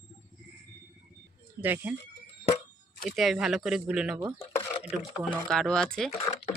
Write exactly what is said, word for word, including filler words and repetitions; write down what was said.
দেখেন, এতে আমি ভালো করে গুলে নেবো, একটু ঘন গাঢ় আছে।